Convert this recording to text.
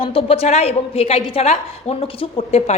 মন্তব্য ছাড়া এবং ফেক আইডি ছাড়া অন্য কিছু করতে পারি।